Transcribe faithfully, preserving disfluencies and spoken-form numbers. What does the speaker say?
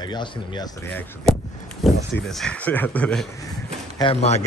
Y'all seen them yesterday, actually. Y'all seen this yesterday. Had my